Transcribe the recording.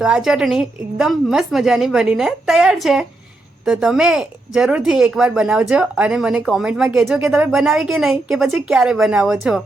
તો આ ચટણી એકદમ મસ્ત મજાની બનીને તૈયાર છે. તો તમે જરૂરથી એકવાર બનાવજો અને મને કોમેન્ટમાં કહેજો કે તમે બનાવી કે નહીં, કે પછી ક્યારે બનાવો છો.